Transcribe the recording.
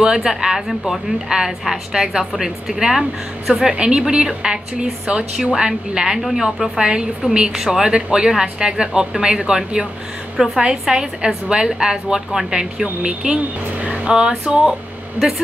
Keywords are as important as hashtags are for Instagram. So for anybody to actually search you and land on your profile, you have to make sure that all your hashtags are optimized according to your profile size as well as what content you're making. So this